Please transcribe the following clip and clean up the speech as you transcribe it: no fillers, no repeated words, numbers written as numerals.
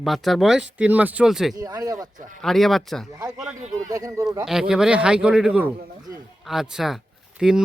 বাচ্চার বয়স 3 মাস চলছে। জি, আড়িয়া বাচ্চা। আড়িয়া বাচ্চা। হাই কোয়ালিটির গরু, দেখেন গরুটা। একেবারে হাই কোয়ালিটির গরু। জি। আচ্ছা, 3।